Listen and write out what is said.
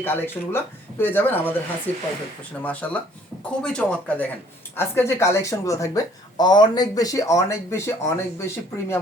কালেকশনগুলো পেয়ে যাবেন আমাদের হাসিব পারফেক্ট ফ্যাশনে। মাশাআল্লাহ, খুবই চমৎকার। দেখেন আজকে যে কালেকশনগুলো থাকবে অনেক বেশি অনেক বেশি অনেক বেশি প্রিমিয়াম।